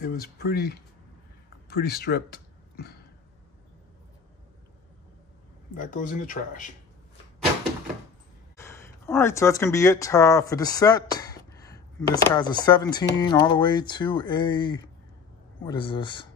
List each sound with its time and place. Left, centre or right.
0.0 s speech: left
5.8 s speech: left
8.5 s speech: centre